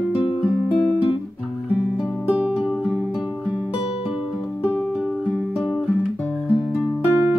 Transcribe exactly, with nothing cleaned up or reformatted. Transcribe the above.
(no speech)